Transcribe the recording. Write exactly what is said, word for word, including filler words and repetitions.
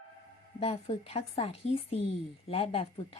แบบฝึกทักษะที่ สี่ และแบบฝึก